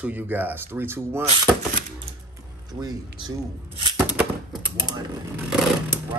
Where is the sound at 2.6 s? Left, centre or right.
Centre.